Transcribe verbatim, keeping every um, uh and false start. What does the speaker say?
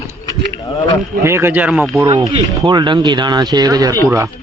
એક હજારમાં પૂરું, ફૂલ ડંકી ધાણા છે, એક હજાર પૂરા.